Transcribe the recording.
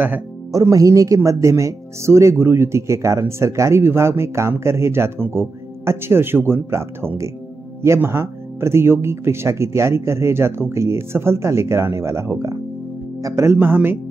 है और महीने के मध्य में सूर्य गुरु युति के कारण सरकारी विभाग में काम कर रहे जातकों को अच्छे और शुभ गुण प्राप्त होंगे। यह माह प्रतियोगी परीक्षा की तैयारी कर रहे जातकों के लिए सफलता लेकर आने वाला होगा। अप्रैल माह में।